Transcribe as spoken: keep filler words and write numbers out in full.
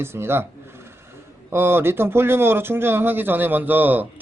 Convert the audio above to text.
있습니다. 어, 리튬 폴리머로 충전을 하기 전에 먼저.